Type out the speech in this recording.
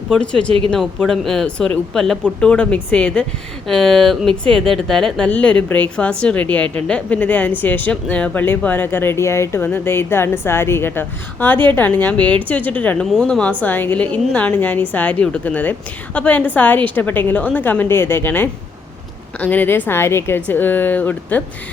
പൊടിച്ച് വെച്ചിരിക്കുന്ന ഉപ്പൂടെ, സോറി ഉപ്പല്ല, പുട്ടുകൂടെ മിക്സ് ചെയ്തെടുത്താൽ നല്ലൊരു ബ്രേക്ക്ഫാസ്റ്റ് റെഡി ആയിട്ടുണ്ട്. പിന്നെ ഇതേ അതിന് ശേഷം പള്ളിയിൽ പോകാനൊക്കെ റെഡിയായിട്ട് വന്ന് ദേ ഇതാണ് സാരി കേട്ടോ. ആദ്യമായിട്ടാണ് ഞാൻ മേടിച്ച് വെച്ചിട്ട് 2-3 മാസമായെങ്കിലും ഇന്നാണ് ഞാൻ ഈ സാരി ഉടുക്കുന്നത്. അപ്പോൾ എന്റെ സാരി ഇഷ്ടപ്പെട്ടെങ്കിൽ ഒന്ന് കമൻറ്റ് ചെയ്തേക്കണേ. അങ്ങനെ ഇതേ സാരിയൊക്കെ വെച്ച് ഉടുത്ത്.